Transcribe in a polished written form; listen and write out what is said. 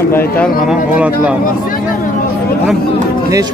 Baytal mana holatlari. Buni nechi?